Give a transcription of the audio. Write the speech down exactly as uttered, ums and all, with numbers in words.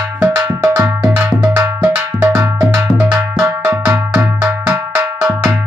(no speech)